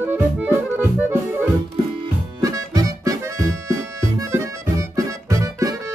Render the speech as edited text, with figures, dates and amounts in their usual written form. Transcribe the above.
(no speech)